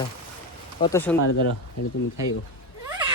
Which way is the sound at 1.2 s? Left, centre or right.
Left.